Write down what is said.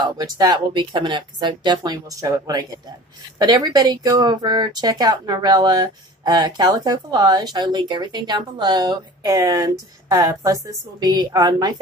Which that will be coming up because I definitely will show it when I get done. But everybody go over, check out Norela Calico Collage. I link everything down below. And plus this will be on my